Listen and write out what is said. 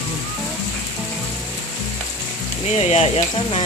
没有，有上来。